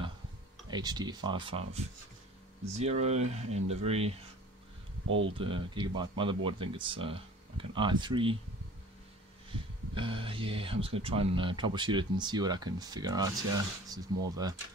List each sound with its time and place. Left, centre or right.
0.7 s speech: centre
2.8 s speech: centre
5.0 s speech: right
5.3 s speech: centre
9.9 s speech: centre